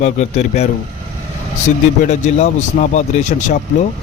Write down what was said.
తెలిపారు. సిద్దిపేట జిల్లా హుస్నాబాద్ రేషన్ షాప్లో.